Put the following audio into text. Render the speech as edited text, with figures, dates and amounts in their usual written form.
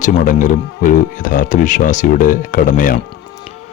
മടങ്ങലും ഒരു യഥാർത്ഥ വിശ്വാസിയുടെ കടമയാണ്.